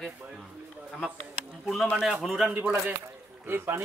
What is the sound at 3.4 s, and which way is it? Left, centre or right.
Speech, right.